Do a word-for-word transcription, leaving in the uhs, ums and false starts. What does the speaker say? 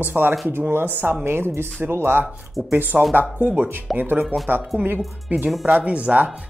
Vamos falar aqui de um lançamento de celular. O pessoal da Cubot entrou em contato comigo pedindo para avisar.